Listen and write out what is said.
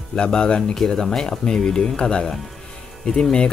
ලබා ගන්න කියලා තමයි අපි මේ වීඩියෝ එකෙන් කතා කරන්නේ. ඉතින් මේක